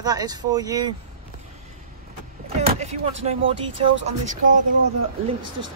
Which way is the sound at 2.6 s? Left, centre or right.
Right.